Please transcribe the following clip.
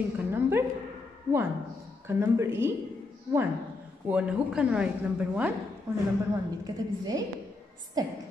كان number 1، كان number إيه؟ 1. وقلنا who can write number 1؟ قلنا number 1 بيتكتب إزاي؟ Stick.